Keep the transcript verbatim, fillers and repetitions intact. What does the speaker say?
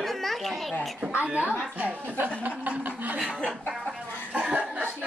My cake. I know.